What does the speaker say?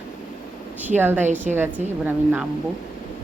শিয়ালদা এসে গেছে, এবার আমি নামবো।